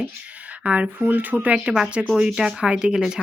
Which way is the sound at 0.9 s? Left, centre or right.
Right.